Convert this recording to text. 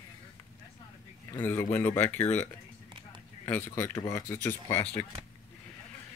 And there's a window back here that has a collector box. It's just plastic.